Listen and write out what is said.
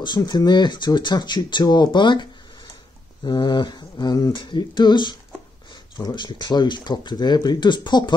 Got something there to attach it to our bag, and it does, it's not actually closed properly there, but it does pop